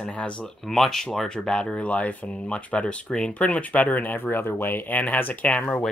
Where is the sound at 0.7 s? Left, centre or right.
Centre.